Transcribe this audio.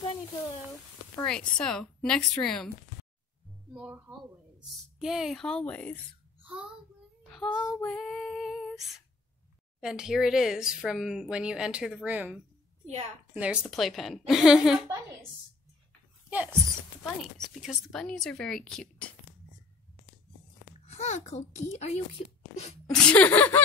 Bunny pillow. Alright, so, next room. More hallways. Yay, hallways. Hallways. Hallways. And here it is from when you enter the room. Yeah. And there's the playpen. And then we have bunnies. Yes, the bunnies, because the bunnies are very cute. Huh, Koki, are you cute?